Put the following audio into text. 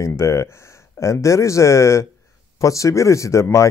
In there. And there is a possibility that my